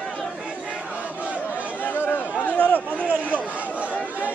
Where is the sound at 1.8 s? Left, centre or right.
Left.